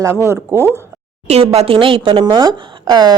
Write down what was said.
நல்லாவும் இருக்கும். இது பார்த்திங்கன்னா இப்போ நம்ம